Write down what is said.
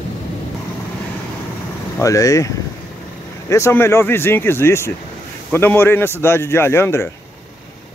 Olha aí. Esse é o melhor vizinho que existe. Quando eu morei na cidade de Alhandra,